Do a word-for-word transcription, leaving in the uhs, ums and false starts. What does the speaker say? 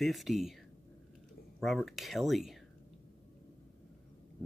fifty, Robert Kelly.